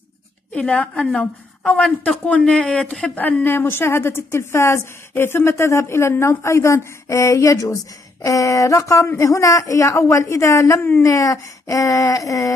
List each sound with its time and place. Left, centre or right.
0.5 s a woman's voice: centre; by 11.1 s left
11.1 s a man's voice: left